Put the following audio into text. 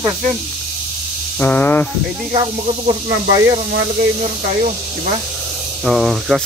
Percent. Ah, Eh di ka ako magkapag-usap ng buyer. Ang mahalaga ay meron tayo, di ba? Oo. Kaso